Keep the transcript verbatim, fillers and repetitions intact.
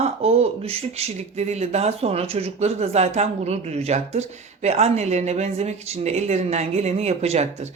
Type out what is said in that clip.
O güçlü kişilikleriyle daha sonra çocukları da zaten gurur duyacaktır ve annelerine benzemek için de ellerinden geleni yapacaktır.